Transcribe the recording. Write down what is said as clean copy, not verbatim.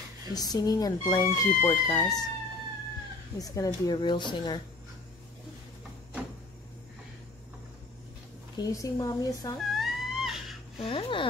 He's singing and playing keyboard, guys. He's gonna be a real singer. Can you sing Mommy a song?